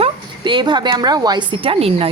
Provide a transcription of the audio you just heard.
তো এইভাবে আমরা ওয়াইসিটা নির্ণয়।